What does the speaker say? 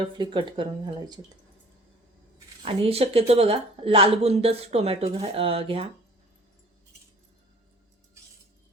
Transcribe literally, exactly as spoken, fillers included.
रफली कट करून घालायचे. आणि शक्यतो बघा, लालबुंदच टोमॅटो घ्या घ्या.